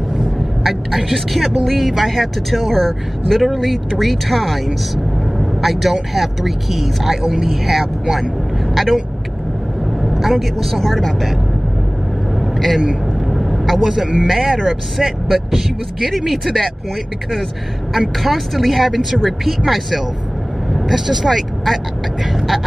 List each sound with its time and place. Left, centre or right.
0.7 s speech: centre
10.0 s speech: centre
12.5 s speech: centre
13.3 s vehicle: centre
14.3 s speech: centre
18.2 s speech: centre
21.3 s speech: centre